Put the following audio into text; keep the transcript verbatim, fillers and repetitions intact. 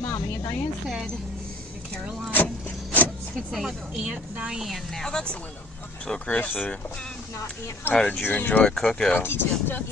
Mom, Aunt Diane said that Caroline could say Aunt Diane now. Oh, that's the window. Okay. So, Chrissy, Not Aunt how did you enjoy cookout?